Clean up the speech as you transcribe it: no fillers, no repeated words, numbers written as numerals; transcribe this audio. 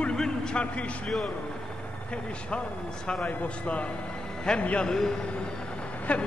Zulmün çarkı işliyor perişan Saraybosna, hem yalı hem.